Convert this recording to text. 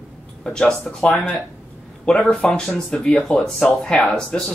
Adjust the climate, whatever functions the vehicle itself has. This